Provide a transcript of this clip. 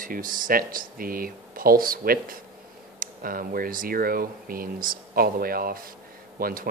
To set the pulse width, where 0 means all the way off, 120.